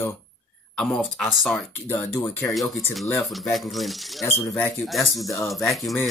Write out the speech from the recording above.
I'm off. I start doing karaoke to the left with the vacuum cleaner. That's what the vacuum is.